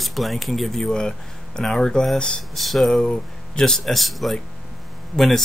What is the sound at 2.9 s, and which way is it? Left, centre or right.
Speech, centre.